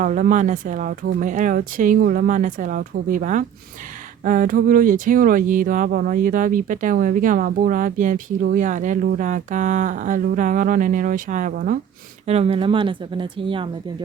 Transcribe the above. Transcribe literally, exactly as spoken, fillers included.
လက်မနှစ်ဆယ်လောက်ထိုးမယ်အဲ့တော့ chain ကိုလက်မနှစ်ဆယ်လောက်ထိုးပေးပါ။အဲထိုးပြီးလို့ရေချင်းကိုတော့ရေသွားပေါ့နော်ရေသွားပြီးပတ်တန်ဝင်ပြီးကမှပိုတာပြန်ဖြီလို့ရတယ်လိုတာကလိုတာကတော့နည်းနည်းတော့ရှားရပါတော့အဲ့တော့လက်မနှစ်ဆယ်ဘယ်နှချင်းရမလဲပြန်ပြော။